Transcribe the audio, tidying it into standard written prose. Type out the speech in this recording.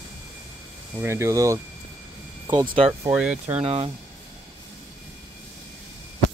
We're going to do a little cold start for you, turn on.